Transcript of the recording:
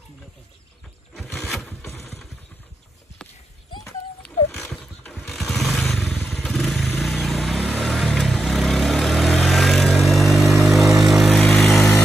(no speech)